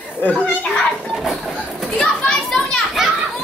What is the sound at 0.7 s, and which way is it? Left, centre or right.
Children playing, centre.